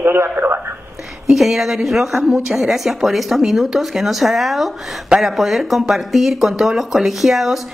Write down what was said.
Minería peruana. Ingeniera Doris Rojas, muchas gracias por estos minutos que nos ha dado para poder compartir con todos los colegiados.